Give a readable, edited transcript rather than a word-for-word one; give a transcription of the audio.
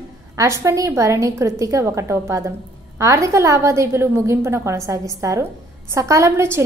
అశ్వని, భరణి, కృత్తిక 1వ పాదం. ఆర్థిక లావాదేవీలు ముగింపున కొనసాగిస్తారు. సకాలంలో.